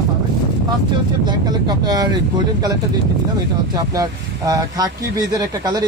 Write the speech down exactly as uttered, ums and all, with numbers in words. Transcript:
পাবেন। ফার্স্টে হচ্ছে ব্ল্যাক কালারটা, আপনার গোল্ডেন কালারটা দেখিয়ে দিলাম। এটা হচ্ছে আপনার খাকি বেজের একটা কালার।